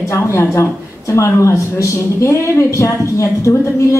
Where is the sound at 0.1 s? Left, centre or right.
Left.